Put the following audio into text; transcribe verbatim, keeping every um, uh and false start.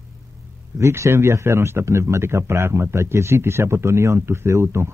Δείξε ενδιαφέρον στα πνευματικά πράγματα και ζήτησε από τον Υιόν του Θεού τον